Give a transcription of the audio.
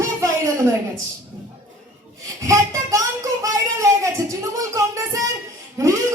খুব ভাইরাল হয়ে গেছে, একটা গান খুব ভাইরাল হয়ে গেছে তৃণমূল কংগ্রেসের। রিল।